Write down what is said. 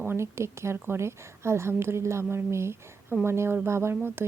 অনেক take care করে। আলহামদুলিল্লাহ আমার মেয়ে মানে ওর বাবার মতোই।